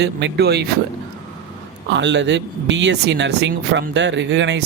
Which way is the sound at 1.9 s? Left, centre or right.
Right.